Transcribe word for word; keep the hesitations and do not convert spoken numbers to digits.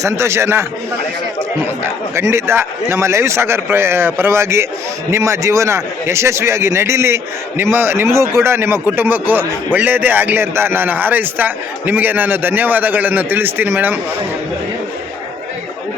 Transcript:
ಸಂತೋಷನಾ? ಖಂಡಿತ ನಮ್ಮ ಲೈವ್ ಸಾಗರ್ ಪ್ರ ಪರವಾಗಿ ನಿಮ್ಮ ಜೀವನ ಯಶಸ್ವಿಯಾಗಿ ನಡೀಲಿ. ನಿಮ್ಮ ನಿಮಗೂ ಕೂಡ, ನಿಮ್ಮ ಕುಟುಂಬಕ್ಕೂ ಒಳ್ಳೆಯದೇ ಆಗಲಿ ಅಂತ ನಾನು ಹಾರೈಸ್ತಾ ನಿಮಗೆ ನಾನು ಧನ್ಯವಾದಗಳನ್ನು ತಿಳಿಸ್ತೀನಿ ಮೇಡಮ್.